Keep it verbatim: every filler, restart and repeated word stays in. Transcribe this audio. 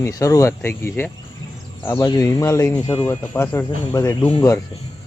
શરૂઆત થઈ ગઈ છે. આ બાજુ હિમાલયની શરૂઆત, પાછળ છે ને બધે ડુંગર છે.